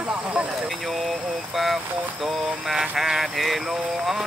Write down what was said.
โย อุปคุตโต มหาเถโร อ